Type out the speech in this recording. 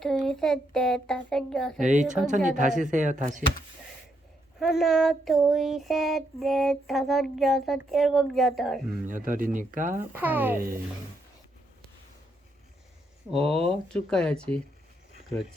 둘, 셋, 넷, 다섯, 여섯, 일곱, 에이, 천천히 여덟. 다시 세요, 다시. 하나, 둘, 셋, 넷, 다섯, 여섯, 일곱, 여덟. 여덟이니까 팔. 팔. 쭉 가야지. 그렇지.